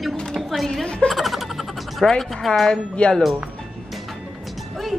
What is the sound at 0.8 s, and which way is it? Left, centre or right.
Speech, left.